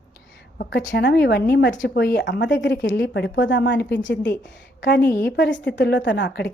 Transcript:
ఒక్క క్షణం ఇవన్నీ మర్చిపోయి అమ్మ దగ్గరికి వెళ్ళి పడిపోదామా అనిపించింది. కానీ ఈ పరిస్థితుల్లో తను అక్కడికి